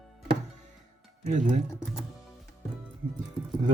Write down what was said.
Edhe.